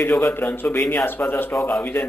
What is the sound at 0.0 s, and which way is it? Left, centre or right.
Speech, left.